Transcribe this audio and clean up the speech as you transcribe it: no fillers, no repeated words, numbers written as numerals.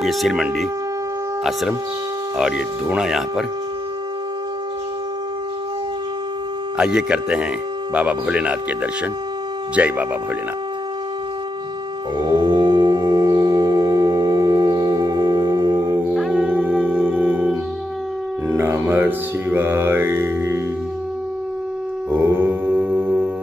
ये सिरमंडी आश्रम और ये धूणा यहाँ पर। आइए करते हैं बाबा भोलेनाथ के दर्शन। जय बाबा भोलेनाथ। ओम नमः शिवाय। ओम।